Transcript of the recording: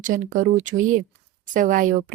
કરવું જોઈએ. સવાયો.